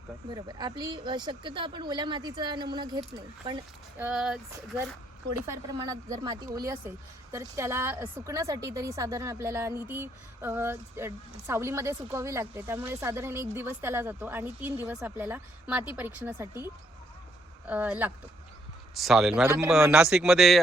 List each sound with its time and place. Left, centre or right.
0.3 s a woman's voice: centre
5.5 s a woman's voice: centre
17.7 s a woman's voice: centre